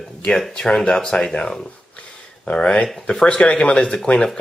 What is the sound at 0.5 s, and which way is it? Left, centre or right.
Speech, centre.